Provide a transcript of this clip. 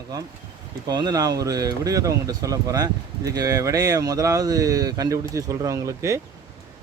வணக்கம். இப்போ வந்து நான் ஒரு விடுகதை உங்கள்கிட்ட சொல்ல போகிறேன். இதுக்கு விடையை முதலாவது கண்டுபிடிச்சி சொல்கிறவங்களுக்கு.